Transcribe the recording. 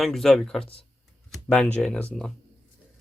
Güzel bir kart. Bence en azından.